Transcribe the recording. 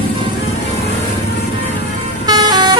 (no speech)